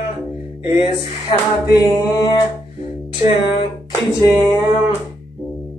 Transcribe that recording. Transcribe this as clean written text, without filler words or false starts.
Is happy to kitchen.